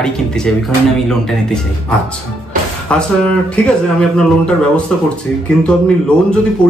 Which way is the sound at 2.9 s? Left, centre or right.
Centre.